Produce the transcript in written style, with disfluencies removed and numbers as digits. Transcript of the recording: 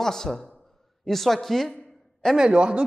Nossa, isso aqui é melhor do